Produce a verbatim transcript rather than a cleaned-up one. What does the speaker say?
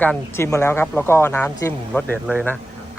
การชิมมาแล้วครับ แล้วก็น้ำจิ้มรสเด็ดเลยนะ